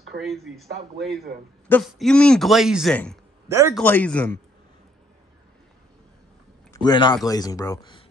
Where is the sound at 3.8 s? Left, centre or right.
Centre.